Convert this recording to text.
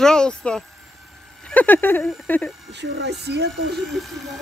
Пожалуйста. Еще Россия тоже есть.